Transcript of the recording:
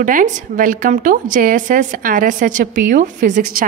Students, welcome to JSS RSH PU Physics.